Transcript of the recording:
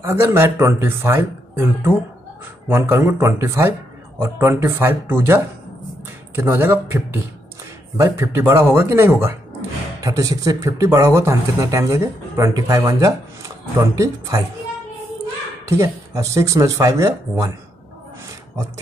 अगर मैं 25 इंटू 1 करूँगा 25 और 25 2 जा कितना हो जाएगा 50। भाई 50 बड़ा होगा कि नहीं होगा? 36 से 50 बड़ा होगा तो हम कितना टाइम देंगे, 25 1 जा 25, ठीक है। और 6 में 5 गया 1 और।